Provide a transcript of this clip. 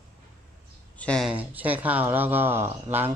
แช่ข้าวแล้วก็ล้าง